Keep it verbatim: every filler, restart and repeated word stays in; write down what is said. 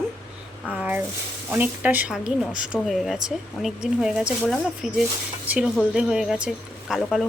আর অনেকটা শাকই নষ্ট হয়ে গেছে, অনেক দিন হয়ে গেছে বললাম না, ফ্রিজে ছিল, হলদে হয়ে গেছে, কালো কালো।